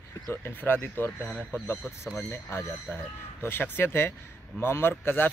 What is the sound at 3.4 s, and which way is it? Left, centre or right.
Speech, left.